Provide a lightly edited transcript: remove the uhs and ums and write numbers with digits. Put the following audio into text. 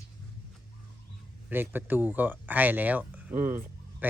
เลขประตูก็ให้แล้ว